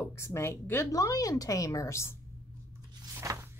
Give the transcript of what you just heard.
Make good lion tamers.